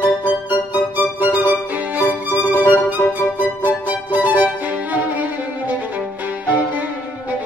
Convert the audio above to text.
(no speech)